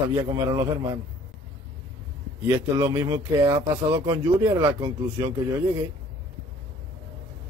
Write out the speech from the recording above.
Sabía cómo eran los hermanos. Y esto es lo mismo que ha pasado con Junior, la conclusión que yo llegué.